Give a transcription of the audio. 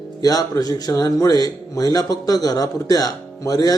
या प्रशिक्षणांमुळे महिला फक्त घरापुरत्या मर्यादित.